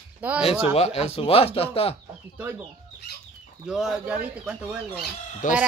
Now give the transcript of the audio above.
En subasta está. Aquí estoy, bo. Yo ya viste cuánto vuelvo.